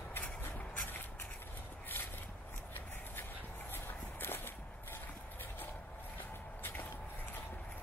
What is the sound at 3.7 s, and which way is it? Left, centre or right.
Walk, left.